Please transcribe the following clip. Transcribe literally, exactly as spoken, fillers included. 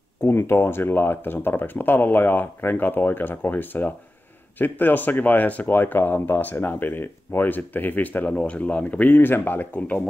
Kuntoon sillä, että se on tarpeeksi matalalla ja renkaat on oikeassa kohdissa. Ja sitten jossakin vaiheessa, kun aikaa on taas enemmän, niin voi sitten hifistellä nuo sillä niin viimeisen päälle kuntoon.